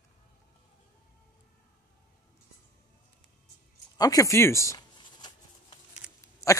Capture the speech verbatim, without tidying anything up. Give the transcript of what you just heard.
I'm confused. I